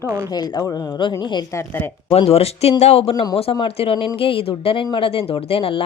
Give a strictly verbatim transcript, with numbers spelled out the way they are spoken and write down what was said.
ಅವ್ನು ಹೇಳ್ ಅವ್ಳು ರೋಹಿಣಿ ಹೇಳ್ತಾ ಇರ್ತಾರೆ, ಒಂದು ವರ್ಷದಿಂದ ಒಬ್ಬರನ್ನ ಮೋಸ ಮಾಡ್ತಿರೋ ನಿನಗೆ ಈ ದುಡ್ಡು ಅರೇಂಜ್ ಮಾಡೋದೇನು ದೊಡ್ಡದೇನಲ್ಲ.